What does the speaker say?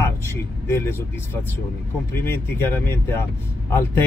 Darci delle soddisfazioni. Complimenti chiaramente al